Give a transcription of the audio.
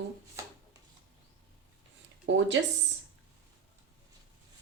Ojas.